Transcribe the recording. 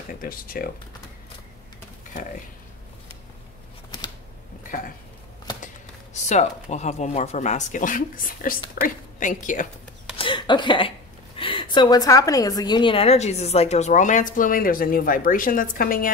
I think there's two. Okay. Okay. So we'll have one more for masculine because there's three. Thank you. Okay. So what's happening is the union energies is like there's romance blooming. There's a new vibration that's coming in.